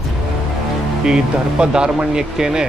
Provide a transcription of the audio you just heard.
ಈ ದರ್ಪ ದಾರ್ಮಣ್ಯಕ್ಕೇನೆ.